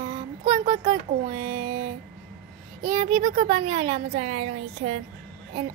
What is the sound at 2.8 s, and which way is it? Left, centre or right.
Speech, right.